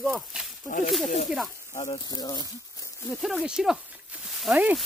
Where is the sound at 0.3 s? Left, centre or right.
Centre.